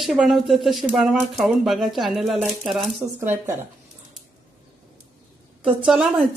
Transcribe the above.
कशी बनवते तशी बनवा, खाऊन बघा. चॅनलला लाईक करा आणि सबस्क्राईब करा. तर चला.